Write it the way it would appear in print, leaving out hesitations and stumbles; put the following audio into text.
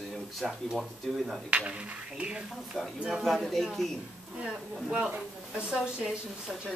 They know exactly what to do in that exam. And you don't have that. You have that at 18. Yeah, well, associations such as